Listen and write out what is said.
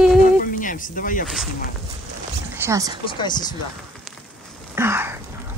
Давай поменяемся, давай я поснимаю. Сейчас. Спускайся сюда.